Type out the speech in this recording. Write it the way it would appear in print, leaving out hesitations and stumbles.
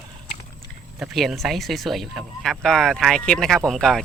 ตะเพียนไซส์สวยๆอยู่ครับครับ ก็ท้ายคลิปนะครับผมก็